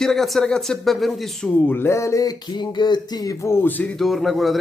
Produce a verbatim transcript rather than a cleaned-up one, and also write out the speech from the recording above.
Ragazzi e ragazze, benvenuti su Lele King T V. Si ritorna con la